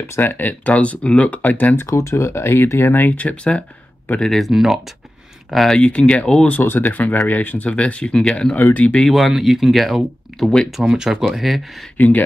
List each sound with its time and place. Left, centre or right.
0.1 s speech: left
1.8 s speech: left; by 4.5 s centre
4.5 s speech: centre
5.8 s speech: centre
6.6 s speech: left
9.0 s speech: centre
10.8 s speech: centre